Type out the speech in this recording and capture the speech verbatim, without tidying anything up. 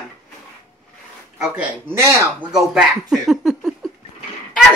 Okay, now we go back to.